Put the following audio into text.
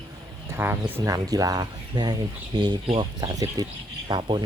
ทางสนามกีฬาไม่ให้มีพวกสารเสพติดปะปน